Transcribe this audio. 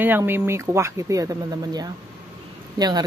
Yang mie kuah gitu ya teman-teman ya. Yang